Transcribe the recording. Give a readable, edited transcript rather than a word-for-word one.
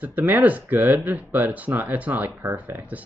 The mana's good, but it's not like perfect. It's